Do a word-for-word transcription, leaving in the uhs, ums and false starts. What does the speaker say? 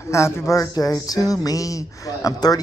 Happy birthday to me. I'm thirty.